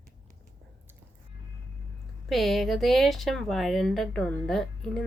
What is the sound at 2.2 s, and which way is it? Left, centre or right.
Speech, centre.